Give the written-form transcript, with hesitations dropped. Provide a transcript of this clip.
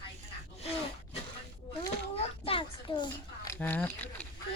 รู้จักดู ครับ